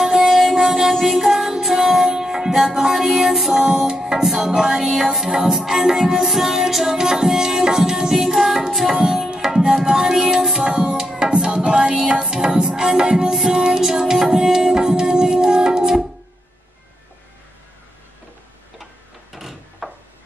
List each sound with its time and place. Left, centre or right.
0.0 s music: centre
3.5 s music: right
9.0 s tabla: centre
9.8 s music: right
10.6 s tabla: right
11.5 s music: right
19.3 s door: centre